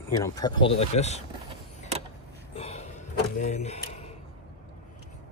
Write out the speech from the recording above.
You know, hold it like this. And then.